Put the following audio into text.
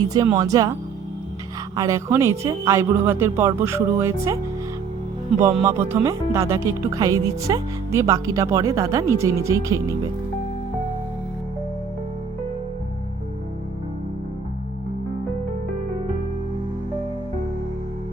যে মজা। আর এখন এই যে আইবুড়ো ভাতের পর্ব শুরু হয়েছে। বম্মা প্রথমে দাদাকে একটু খাইয়ে দিচ্ছে, দিয়ে বাকিটা পরে দাদা নিজে নিজেই খেয়ে নিবে।